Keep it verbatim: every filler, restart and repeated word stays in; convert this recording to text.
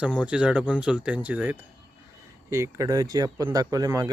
समोरची झाडं पण चुलत्यांचीच आहेत. इकडं जे आपण दाखवले मागं.